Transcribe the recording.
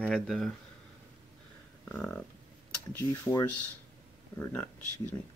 I had the GeForce, or not, excuse me,